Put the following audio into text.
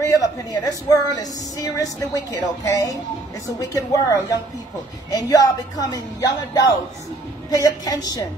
Real up in here. This world is seriously wicked, okay? It's a wicked world, young people. And you are becoming young adults. Pay attention.